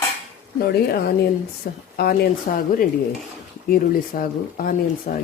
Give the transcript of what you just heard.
ನೋಡಿ, ಆನಿಯನ್ ಸಾಗು ರೆಡಿ ಆಯಿತು. ಈರುಳ್ಳಿ ಸಾಗು, ಆನಿಯನ್ ಸಾಗು.